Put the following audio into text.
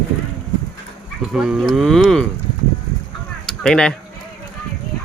อื้อหือ เป็นไง